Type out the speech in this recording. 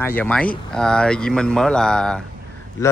2 giờ mấy Duy Minh mới là lên.